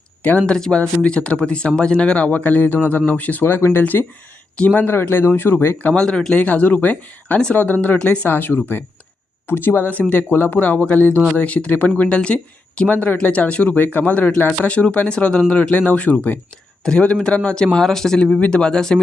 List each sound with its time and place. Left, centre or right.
0.2 s speech: left
0.4 s speech: centre; by 4.0 s left
4.5 s speech: left
4.8 s speech: left
5.9 s speech: centre
6.4 s speech: left
8.3 s speech: left; by 18.3 s centre
18.3 s speech: centre